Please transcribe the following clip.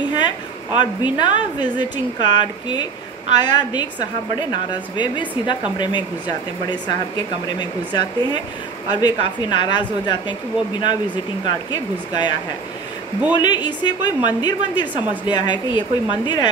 हैं और बिना विजिटिंग कार्ड के आया देख साहब बड़े नाराज़ हुए। वे सीधा कमरे में घुस जाते हैं, बड़े साहब के कमरे में घुस जाते हैं और वे काफ़ी नाराज़ हो जाते हैं कि वो बिना विजिटिंग कार्ड के घुस गया है। बोले, इसे कोई मंदिर वंदिर समझ लिया है कि ये कोई मंदिर है।